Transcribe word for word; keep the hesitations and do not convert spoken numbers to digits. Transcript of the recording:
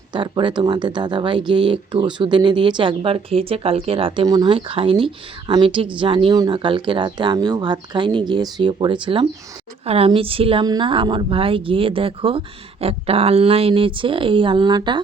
তারপরে তোমাদের দাদাভাই গিয়ে একটু ওষুধ এনে দিয়েছে, একবার খেয়েছে, কালকে রাতে মনে হয় খায়নি, আমি ঠিক জানিও না। কালকে রাতে আমিও ভাত খাইনি, গিয়ে শুয়ে পড়েছিলাম। আর আমি ছিলাম না, আমার ভাই গিয়ে দেখো একটা আলনা এনেছে। এই আলনাটা।